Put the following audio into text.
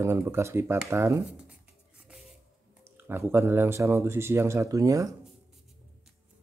Dengan bekas lipatan. Lakukan hal yang sama untuk sisi yang satunya.